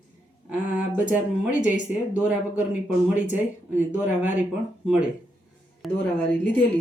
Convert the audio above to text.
આ બજારમાં મળી જાય છે, દોરા વગરની પણ મળી જાય અને દોરાવાળી પણ મળે. દોરાવાળી લીધેલી.